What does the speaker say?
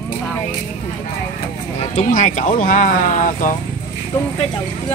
Trúng hai chỗ luôn ha con. Trúng cái đầu.